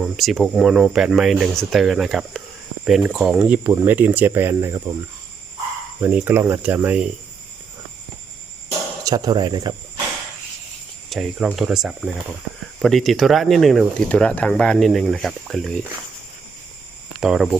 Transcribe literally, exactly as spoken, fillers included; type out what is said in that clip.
สิบหก mono แปด ไมค์หนึ่งสเตอร์นะครับ เป็นของญี่ปุ่น Made in Japan นะครับผม วันนี้กล้องอาจจะไม่ ชัดเท่าไหร่นะครับ ใช้กล้องโทรศัพท์นะครับผมพอดีติดธุระนิดนึงนะติดธุระทางบ้านนิดนึงนะครับ ก็เลย ต่อระบบ